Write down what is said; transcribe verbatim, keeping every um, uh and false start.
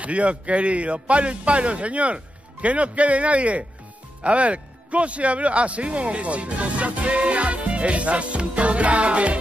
Dios querido. Palo y palo, señor. Que no quede nadie. A ver, Cosse habló. Ah, seguimos con Cosse. Es asunto grave.